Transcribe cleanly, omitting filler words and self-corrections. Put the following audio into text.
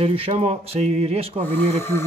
Se riesco a venire più